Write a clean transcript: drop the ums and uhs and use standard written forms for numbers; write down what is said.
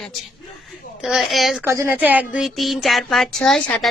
আছে। তো কজন আছে? 1 2 3 4 5 6 7।